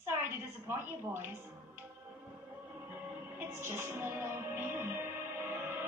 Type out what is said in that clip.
Sorry to disappoint you boys. It's just little old me.